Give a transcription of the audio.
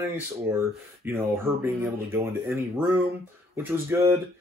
nice, or, you know, her being able to go into any room, which was good.